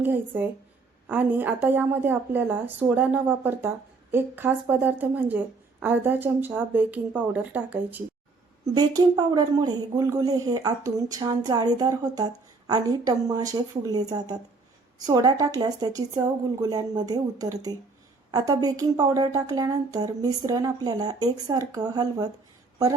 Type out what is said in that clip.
घ्यायचं आहे आणि आता यामध्ये आपल्याला सोडा न वापरता एक खास पदार्थ म्हणजे अर्धा चमचा बेकिंग पावडर टाकायची. बेकिंग पावडरमुळे गुलगुले हे आतून छान जाळीदार होतात आणि टम्म असे फुगले जातात. सोडा टाकल्यास त्याची चव गुलगुल्यांमध्ये उतरते. आता बेकिंग पावडर टाकल्यानंतर मिश्रण आपल्याला एकसारखं हलवत परत.